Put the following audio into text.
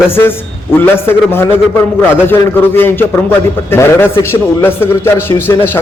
तसेच उल्हासनगर महानगर प्रमुख राधाचरण करोते यांच्या प्रमुख आधिपत्य मराठा सेक्शन उल्हासनगर 4 शिवसेना.